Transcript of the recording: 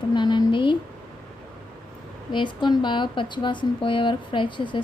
వేసుకున్నానండి. వేసుకొని బాగా పచ్చివాసన పోయే వరకు ఫ్రై చేసేసుకున్నానండి.